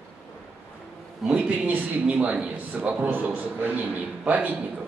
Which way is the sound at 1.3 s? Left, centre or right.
Right.